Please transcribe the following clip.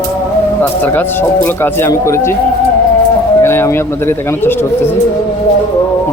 রাস্তার কাজ সবগুলো কাজই আমি করেছি। এখানে আমি আপনাদেরকে দেখানোর চেষ্টা করতেছি।